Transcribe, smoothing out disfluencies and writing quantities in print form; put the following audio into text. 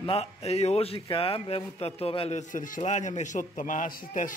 Na, Józsikám, bemutatom először is a lányom, és ott a másik.